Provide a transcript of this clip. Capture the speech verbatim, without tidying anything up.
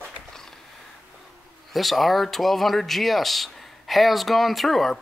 This R twelve hundred G S has gone through our